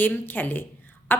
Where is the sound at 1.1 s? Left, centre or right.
Left.